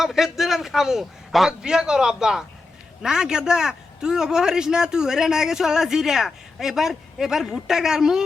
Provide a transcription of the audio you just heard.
ভেদ দিলাম খামু, আমাকে বিয়ে করো আব্বা। না গেদা, তুই অবহারিস না, তুই হেরে না গেছো আল্লাহ জিরা। এবার এবার ভুট্টা গারমু।